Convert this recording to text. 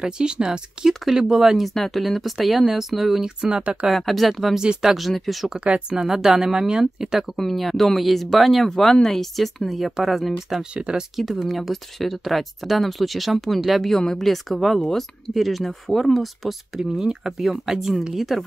Практичная скидка ли была, не знаю, то ли на постоянной основе у них цена такая. Обязательно вам здесь также напишу, какая цена на данный момент. И так как у меня дома есть баня, ванна, естественно, я по разным местам все это раскидываю, у меня быстро все это тратится. В данном случае шампунь для объема и блеска волос, бережная формула, способ применения, объем 1 литр.